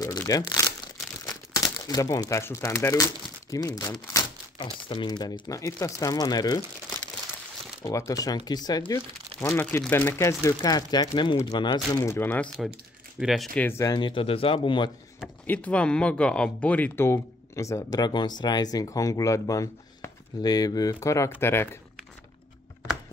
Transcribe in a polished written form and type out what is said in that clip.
Ugye? De bontás után derül ki minden. Azt a mindenit. Na, itt aztán van erő. Óvatosan kiszedjük. Vannak itt benne kezdőkártyák, nem úgy van az, hogy üres kézzel nyitod az albumot. Itt van maga a borító, ez a Dragons Rising hangulatban lévő karakterek.